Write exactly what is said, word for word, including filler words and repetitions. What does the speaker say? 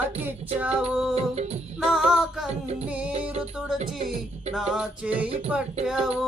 నాకిచ్చావు, నా కన్నీరు తుడిచి నా చేయి పట్టావు.